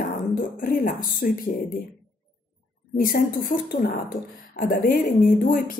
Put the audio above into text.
Rilasso i piedi. Mi sento fortunato ad avere i miei due piedi.